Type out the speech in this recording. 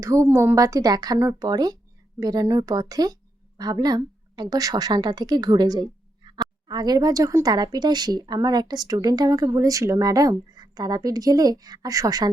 ধূপ মোমবাতি দেখানোর পরে বেরানোর পথে ভাবলাম একবার শ্মশানটা থেকে ঘুরে যাই। আগেরবার যখন তারাপীঠ আসি, আমার একটা স্টুডেন্ট আমাকে বলেছিল, ম্যাডাম তারাপীঠ গেলে আর শ্মশান।